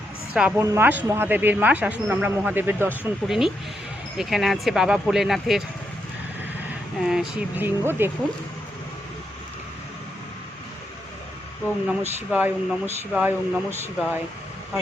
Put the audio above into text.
শ্রাবণ মাস, মহাদেবের মাস, আসুন আমরা মহাদেবের দর্শন করে নিই। এখানে আছে বাবা ভোলেনাথের শিবলিঙ্গ, দেখুন। ওম নমঃ শিবায়, ওম নমঃ শিবায়, ওম নমঃ শিবায়।